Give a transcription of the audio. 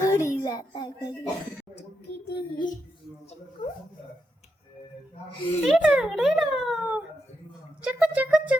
Chiku Chiku.